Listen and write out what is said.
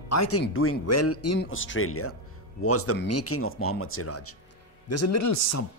I think doing well in Australia was the making of Mohammad Siraj. There's a little